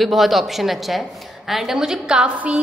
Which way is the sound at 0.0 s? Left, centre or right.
Centre.